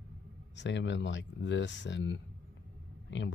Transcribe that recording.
Salmon like this and